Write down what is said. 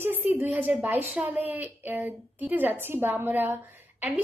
HSC 2022 সালে দিতে যাচ্ছি বা আমরা।